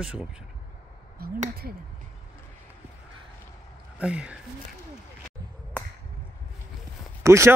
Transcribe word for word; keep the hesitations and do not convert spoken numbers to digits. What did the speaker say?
할 수가 없잖아. 망을 맞춰야 되는데. 아이. Good shot!